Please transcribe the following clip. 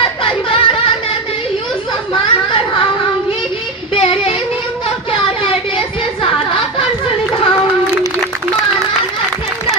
परिवार का मैं भी यूं सम्मान बढ़ाऊंगी, बेटी हूँ तो क्या बेटे से ज्यादा फर्ज निभाऊंगी। माना कठिन।